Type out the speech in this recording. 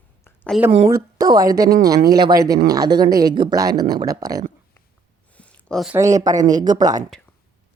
നല്ല മുഴുത്ത വഴുതനങ്ങ, നീല വഴുതനങ്ങ. അതുകൊണ്ട് എഗ്ഗ് പ്ലാന്റ് എന്ന് ഇവിടെ പറയുന്നു. ഓസ്ട്രേലിയയിൽ പറയുന്ന എഗ്ഗ് പ്ലാന്റ്.